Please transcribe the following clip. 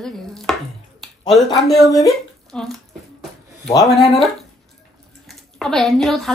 अझ तान्दै हो बेबी। भयो भने होइन र। अब यहाँनिर।